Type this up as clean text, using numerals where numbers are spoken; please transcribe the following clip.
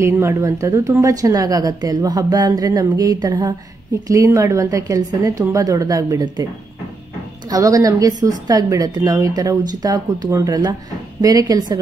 Clean ಮಾಡುವಂಥದ್ದು ತುಂಬ ಚೆನ್ನಾಗಾಗತ್ತೆ ಅಲ್ವಾ. ಹಬ್ಬ ಅಂದರೆ ನಮಗೆ ಈ ತರಹ ಈ ಕ್ಲೀನ್ ಮಾಡುವಂಥ ಕೆಲಸನೇ ತುಂಬ ದೊಡ್ಡದಾಗ್ಬಿಡುತ್ತೆ. ಆವಾಗ ನಮಗೆ ಸುಸ್ತಾಗ್ಬಿಡುತ್ತೆ. ನಾವು ಈ ಥರ ಉಜ್ಜುತ್ತಾ ಕೂತ್ಕೊಂಡ್ರೆಲ್ಲ ಬೇರೆ ಕೆಲಸಗಳು.